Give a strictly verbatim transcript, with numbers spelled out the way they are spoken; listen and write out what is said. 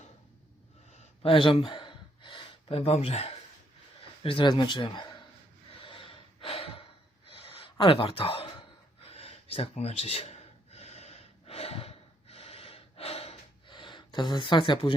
Powiem, że, powiem wam, że już trochę zmęczyłem. Ale warto się tak pomęczyć. Ta satysfakcja później.